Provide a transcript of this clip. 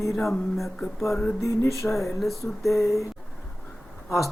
रम्यकपर्दिनि शैलसुते।